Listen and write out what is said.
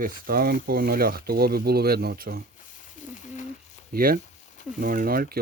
Ставимо по нулях, того би було видно цього. Є? 0,0.